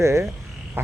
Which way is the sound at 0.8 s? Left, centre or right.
Right.